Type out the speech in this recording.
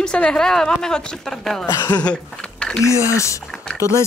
Se nehraje, ale máme ho tři prdele. Yes, tohle je.